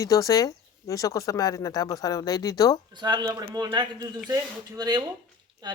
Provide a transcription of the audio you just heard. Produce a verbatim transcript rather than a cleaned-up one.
દીધો છે. જોઈ શકો છો તમે, આ રીતના ઢાબો સારો દઈ દીધો. સારું, આપણે મોણ નાખી દીધું છે મુઠ્ઠી ભરે એવું. આ.